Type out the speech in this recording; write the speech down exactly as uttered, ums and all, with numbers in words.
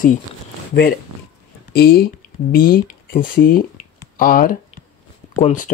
C, where A, B and C are constant.